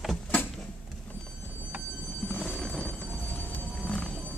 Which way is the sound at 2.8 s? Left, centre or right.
Left.